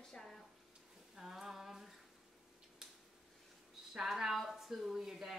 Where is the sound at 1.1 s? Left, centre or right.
Centre.